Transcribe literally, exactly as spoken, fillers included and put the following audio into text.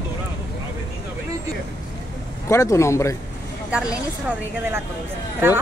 ¿Cuál es tu nombre? Carlenis Rodríguez de la Cruz.